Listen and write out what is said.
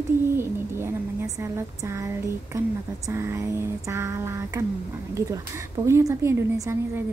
Jadi ini dia namanya salad calikan atau calakan gitulah pokoknya, tapi Indonesia ini saya.